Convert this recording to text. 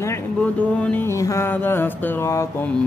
اعبدوني هذا صراط.